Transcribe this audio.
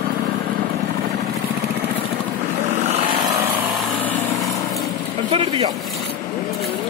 എടുത്തിക്കാം.